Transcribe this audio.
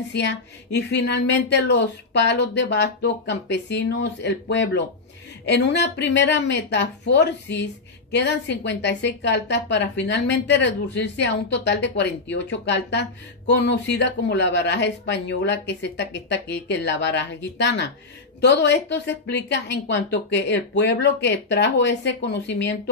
Y finalmente los palos de bastos, campesinos, el pueblo. En una primera metamorfosis quedan 56 cartas para finalmente reducirse a un total de 48 cartas, conocida como la baraja española, que es esta que está aquí, que es la baraja gitana. Todo esto se explica en cuanto que el pueblo que trajo ese conocimiento.